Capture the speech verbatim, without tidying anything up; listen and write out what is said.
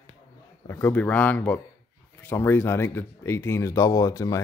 I could be wrong, but for some reason I think the eighteen is double. It's in my